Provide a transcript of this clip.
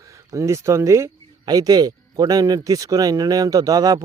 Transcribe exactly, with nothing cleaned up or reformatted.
అందిస్తోంది. అయితే కూటమి తీసుకున్న ఈ నిర్ణయంతో దాదాపు.